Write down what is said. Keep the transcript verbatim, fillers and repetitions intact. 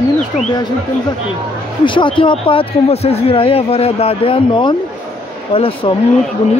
Meninas também a gente temos aqui. O shortinho à parte, como vocês viram aí, a variedade é enorme. Olha só, muito bonito.